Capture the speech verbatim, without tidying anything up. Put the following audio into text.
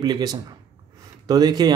Application. तो देखिए।